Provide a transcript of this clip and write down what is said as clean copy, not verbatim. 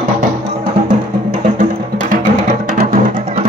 (no speech)